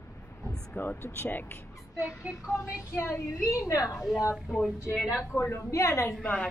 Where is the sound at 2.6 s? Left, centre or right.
Left.